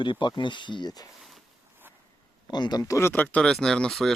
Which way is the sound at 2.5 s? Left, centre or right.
Left.